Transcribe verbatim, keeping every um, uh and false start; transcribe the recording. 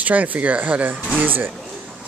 Trying to figure out how to use it.